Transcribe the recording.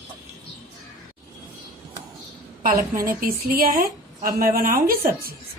पालक मैंने पीस लिया है, अब मैं बनाऊंगी सब्जी।